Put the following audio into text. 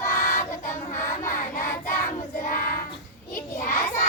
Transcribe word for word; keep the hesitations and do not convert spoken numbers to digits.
स्वागतम हा मानाचा मुजरा. इतिहासा.